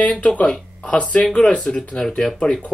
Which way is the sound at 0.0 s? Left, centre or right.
Left.